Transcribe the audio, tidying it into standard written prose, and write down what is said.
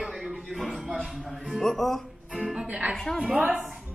Oh oh. Ok, action. Boss.